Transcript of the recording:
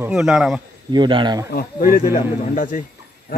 यो डाँडामा। यो डाँडामा। जहिले जहिले हाम्रो झन्डा चाहिँ।